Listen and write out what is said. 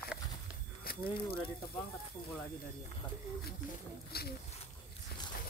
Ini udah ditebang tapi tumbuh lagi dari akar.